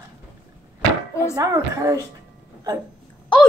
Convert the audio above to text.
It's not cursed. Oh,